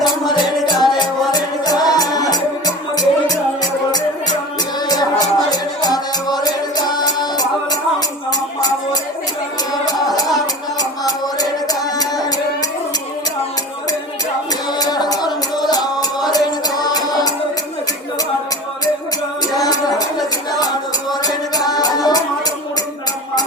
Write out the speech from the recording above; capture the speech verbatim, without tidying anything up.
రేణుకానే ఓ రేణుకా. ఏమిటమ్మ రేణుకానే ఓ రేణుకా. రేణుకానే ఓ రేణుకా. పావలా ఉన్నవమ్మా ఓ రేణుకా. ఉన్నావమ్మా ఓ రేణుకా. ఏడుగురు మునులాము ఓ రేణుకా. ఓ రేణుకా. అందరికన్నా చిన్నవాడు ఓ రేణుకా. చిన్నవాడు ఓ రేణుకా. అయ్యో మా తమ్ముడున్నాడమ్మా.